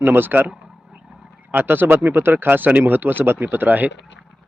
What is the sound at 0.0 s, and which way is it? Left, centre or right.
Speech, right.